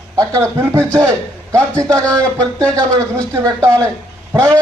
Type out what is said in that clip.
అక్కడ పిలిపించి ఖచ్చితంగా ప్రత్యేకమైన దృష్టి పెట్టాలి.